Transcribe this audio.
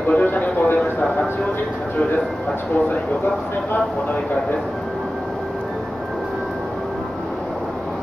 ご乗車ありがとうございました。八王子、八王子です。八高線横浜線はお乗り換えです。